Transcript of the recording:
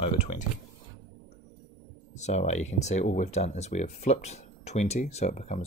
over 20. So you can see all we've done is we have flipped 20, so it becomes